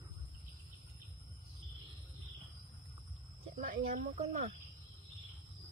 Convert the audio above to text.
ម៉ាក់ញ៉ាំមកកូនមក។